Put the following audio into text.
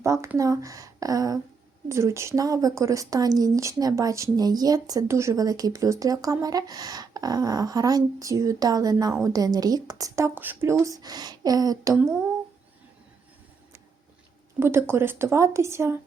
Компактна, зручна в використанні, нічне бачення є, це дуже великий плюс для камери. Гарантію дали на один рік, це також плюс. Тому буду користуватися.